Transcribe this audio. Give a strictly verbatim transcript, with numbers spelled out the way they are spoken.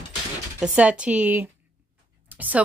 the settee. So